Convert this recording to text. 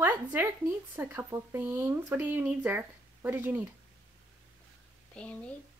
What? Zerick needs a couple things. What do you need, Zerick? What did you need? Band-aid.